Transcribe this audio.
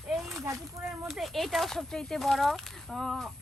এই গাজীপুরের মধ্যে এটাও সবচাইতে বড়।